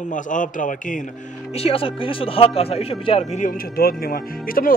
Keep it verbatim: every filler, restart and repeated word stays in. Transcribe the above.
آب تراوان کِہیٖنۍ نہٕ۔ یہِ چھِ آسان کٲشِر سُنٛد حق آسان، یہِ چھُ بِچارٕ غریٖب، یِم چھِ دۄد نِوان، یہِ چھُ تِمن۔